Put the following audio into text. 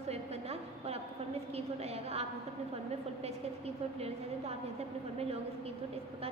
Swipe करना है और आपके फ़ोन में स्क्रीनशॉट आएगा। आप यहाँ से अपने फ़ोन में फुल पेज का स्क्रीनशॉट लेना चाहते हैं तो आप यहाँ से अपने फ़ोन में लॉन्ग स्क्रीनशॉट इस प्रकार।